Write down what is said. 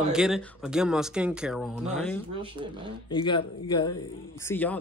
I'm getting my skincare on, all right? This is real shit, man. You got, see you all.